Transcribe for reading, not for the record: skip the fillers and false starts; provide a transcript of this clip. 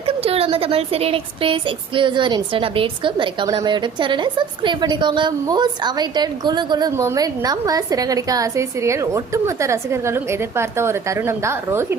Welcome to நம்ம Tamil serial express. Exclusive and instant அப்டேட்ஸ்க்கு மறக்காம நம்ம யூடியூப் சேனலை சப்ஸ்கிரைப் பண்ணிக்கோங்க. Most awaited Kullu Kullu moment. நம்ம சிறகடிக்க ஆசை சீரியல் ஒட்டுமொத்த ரசிகர்களும் எதிர்பார்த்த ஒரு தருணம் தான். ரோஹிணி.